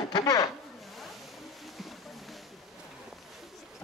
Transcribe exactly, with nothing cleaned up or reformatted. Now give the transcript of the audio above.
덤벼.